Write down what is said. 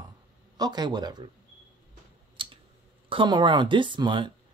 Okay, whatever. Come around this month,